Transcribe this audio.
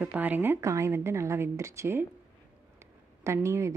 இப்போ பாருங்கள், காய் வந்து நல்லா வெந்துருச்சு. தண்ணியும்.